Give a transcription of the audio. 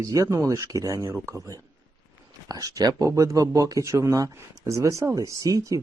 З'єднували шкіряні рукави. А ще по обидва боки човна звисали сіті.